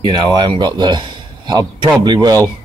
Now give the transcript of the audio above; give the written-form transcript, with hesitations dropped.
You know, I haven't got the... I probably will.